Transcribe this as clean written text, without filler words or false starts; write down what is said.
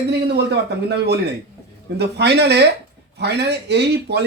দিনই কিন্তু বলতে পারতাম, কিন্তু আমি বলি নাই। কিন্তু ফাইনালে এই পলি।